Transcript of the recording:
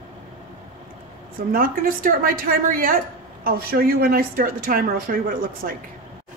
So I'm not going to start my timer yet. I'll show you when I start the timer. I'll show you what it looks like.